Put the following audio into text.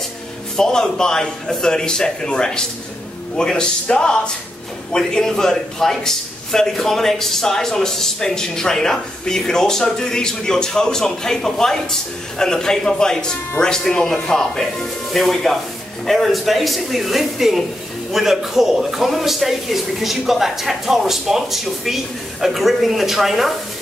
Followed by a 30-second rest. We're going to start with inverted pikes, fairly common exercise on a suspension trainer, but you could also do these with your toes on paper plates and the paper plates resting on the carpet. Here we go. Erin's basically lifting with her core. The common mistake is because you've got that tactile response, your feet are gripping the trainer.